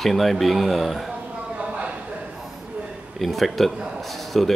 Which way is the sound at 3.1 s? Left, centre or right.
Centre.